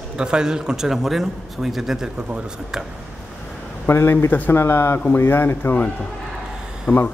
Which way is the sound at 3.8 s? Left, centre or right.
Left.